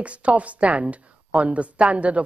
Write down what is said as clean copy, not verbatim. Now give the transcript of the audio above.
Tough stand on the standard of